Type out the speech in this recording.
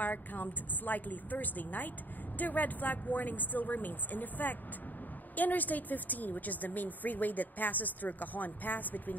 Fire calmed slightly Thursday night, the red flag warning still remains in effect. Interstate 15, which is the main freeway that passes through Cajon Pass between